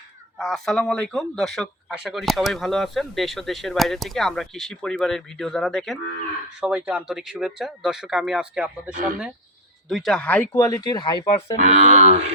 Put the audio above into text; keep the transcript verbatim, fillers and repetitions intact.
আসসালামু আলাইকুম দর্শক, আশা করি সবাই ভালো আছেন। দেশ ও দেশের বাইরে থেকে আমরা কৃষি পরিবারের ভিডিও যারা দেখেন সবাইকে আন্তরিক শুভেচ্ছা। দর্শক, আমি আজকে আপনাদের সামনে দুইটা হাই কোয়ালিটির হাই পার্সেন্টেজের।